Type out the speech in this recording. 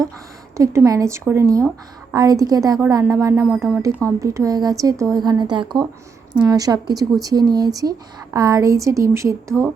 তো একটু ম্যানেজ করে নিও। আর এদিকে দেখো রান্না বান্না মোটামুটি কমপ্লিট হয়ে গেছে। তো এখানে দেখো সব কিছু গুছিয়ে নিয়েছি। আর এই যে ডিম সিদ্ধ।